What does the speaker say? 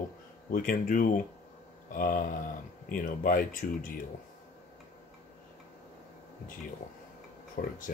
We can do, buy two deal, for example.